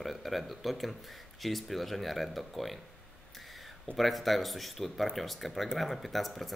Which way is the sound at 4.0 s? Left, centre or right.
Centre.